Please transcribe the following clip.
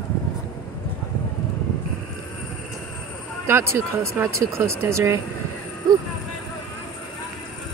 Not too close, not too close, Desiree. Ooh.